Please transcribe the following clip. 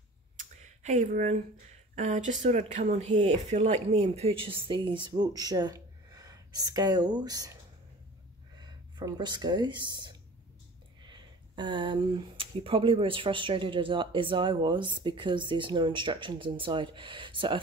Hey everyone, just thought I'd come on here if you're like me and purchase these Wiltshire scales from Briscoes. You probably were as frustrated as I was because there's no instructions inside. So I